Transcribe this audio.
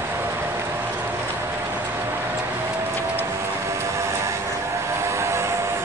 (no speech)